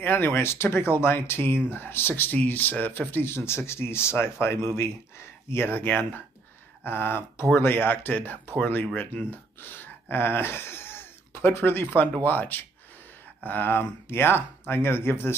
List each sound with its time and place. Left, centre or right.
0.0 s speech: left